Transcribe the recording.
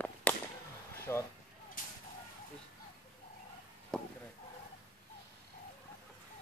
Shot. Keren.